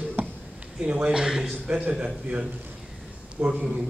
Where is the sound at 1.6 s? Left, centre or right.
Right.